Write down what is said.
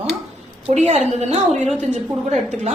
பொடியாக இருந்ததுன்னா ஒரு 25 பூடு கூட எடுத்துக்கலாம்.